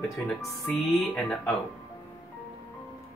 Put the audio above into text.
Between the C and the O.